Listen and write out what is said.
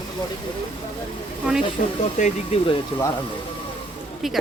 অনেক সুন্দর। এই দিক দিয়ে উড়ে যাচ্ছে বাড়ানো। ঠিক।